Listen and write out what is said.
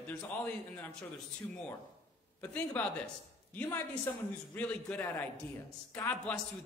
There's all these, and I'm sure there's two more. But think about this. You might be someone who's really good at ideas. God blessed you with